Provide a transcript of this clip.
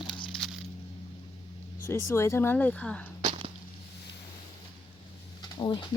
สวยๆทั้งนั้นเลยค่ะ โอ้ย